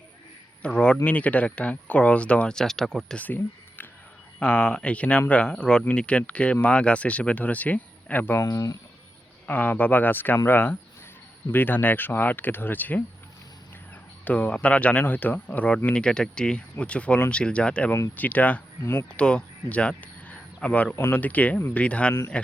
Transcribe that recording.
Rod মিনিকেটের একটা cross দেওয়ার চেষ্টা করতেছি। এইখানে আমরা রড মিনিকেটকে মা গাছ হিসেবে ধরেছি এবং বাবা গাছকে আমরা বিধান 108কে ধরেছি। তো আপনারা জানেন হয়তো রড মিনিকেট একটি উচ্চ ফলনশীল জাত এবং চিটা মুক্ত জাত। আবার অন্যদিকে ব্রিধান।